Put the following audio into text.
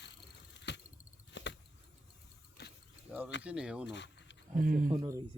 রইছে নি, হেও নো। আছে, এখনো রইছে।